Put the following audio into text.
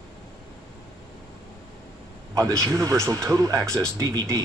On this Universal Total Access DVD.